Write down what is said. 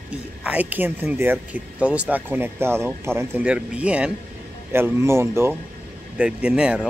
Y hay que entender que todo está conectado para entender bien el mundo del dinero.